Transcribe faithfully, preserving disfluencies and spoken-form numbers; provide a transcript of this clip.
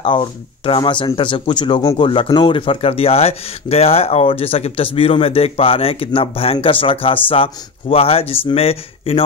और trauma centre से कुछ लोगों को लखनऊ रेफर कर दिया है गया है। और जैसा कि तस्वीरों में देख पा रहे हैं कितना भयंकर सड़क हादसा हुआ है, जिसमें इनोवा।